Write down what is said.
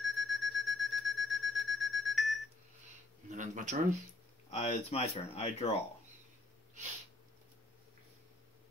And that ends my turn. It's my turn. I draw.